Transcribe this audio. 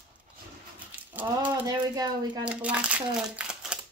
Oh, there we go. We got a black code.